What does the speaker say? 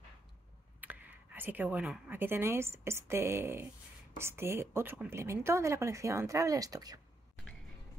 Así que bueno, aquí tenéis este otro complemento de la colección Travelers Tokyo.